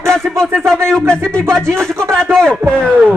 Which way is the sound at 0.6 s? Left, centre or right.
Centre.